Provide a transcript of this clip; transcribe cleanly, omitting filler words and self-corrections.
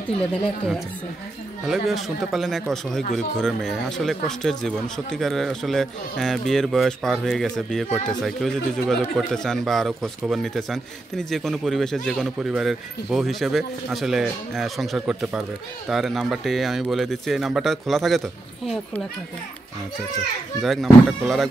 তুলে দেন, একাই আছে। হ্যালো ভিউয়ার্স, শুনতে পারলেন এক অসহায় গরিব ঘরের মেয়ে, আসলে কষ্টের জীবন, সত্যিকারের আসলে বিয়ের বয়স পার হয়ে গেছে, বিয়ে করতে চায়। কেউ যদি যোগাযোগ করতে চান বা আরও খোঁজখবর নিতে চান, তিনি যে কোনো পরিবেশের যে কোনো পরিবারের বউ হিসেবে আসলে সংসার করতে পারবে। তার নাম্বারটি আমি বলে দিচ্ছি, এই নাম্বারটা খোলা থাকে তো? হ্যাঁ, খোলা থাকে। আচ্ছা আচ্ছা, যাই হোক নাম্বারটা খোলা রাখবো।